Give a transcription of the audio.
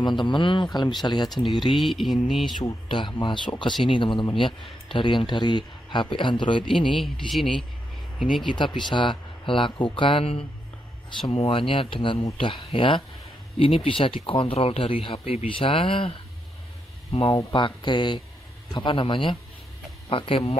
Teman-teman, kalian bisa lihat sendiri ini sudah masuk ke sini teman-teman ya. Dari HP Android ini di sini, ini kita bisa lakukan semuanya dengan mudah ya. Ini bisa dikontrol dari HP bisa, mau pakai apa namanya? Pakai.